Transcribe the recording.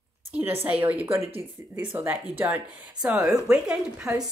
You know, say, oh, you've got to do this or that. You don't. So we're going to post.